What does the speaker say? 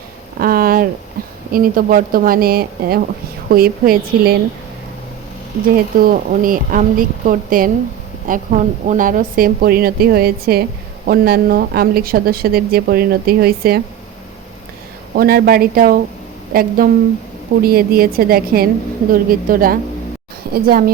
আর ইনি তো বর্তমানে হুইপ হয়েছিলেন, যেহেতু উনি আমলিগ করতেন, এখন ওনারও সেম পরিণতি হয়েছে অন্যান্য আমলিগ সদস্যদের যে পরিণতি হয়েছে। ওনার বাড়িটাও একদম পুড়িয়ে দিয়েছে দেখেন দুর্বৃত্তরা। এই যে আমি।